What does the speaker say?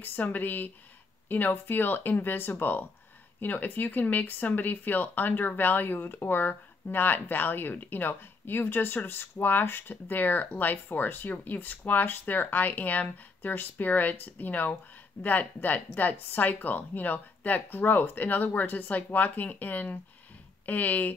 Somebody, you know, feel invisible. You know, if you can make somebody feel undervalued or not valued, you know, you've just sort of squashed their life force. You've squashed their I am, their spirit, you know, that cycle, you know, that growth. In other words, it's like walking in a